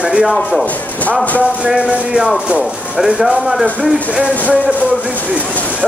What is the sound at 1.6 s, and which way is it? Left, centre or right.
Speech, right.